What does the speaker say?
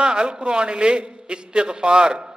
அல் குர்ஆனிலே இஸ்திக்ஃபார்.